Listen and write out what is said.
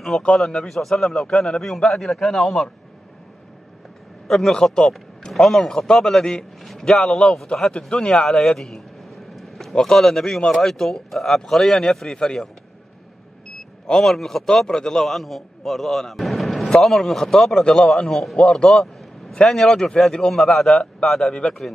وقال النبي صلى الله عليه وسلم: لو كان نبي بعدي لكان عمر ابن الخطاب. عمر بن الخطاب الذي جعل الله فتوحات الدنيا على يده. وقال النبي: ما رأيت عبقريا يفري فريه. عمر بن الخطاب رضي الله عنه وأرضاه. نعم. فعمر بن الخطاب رضي الله عنه وأرضاه ثاني رجل في هذه الأمة بعد أبي بكر.